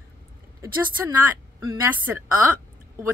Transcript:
Just to not mess it up with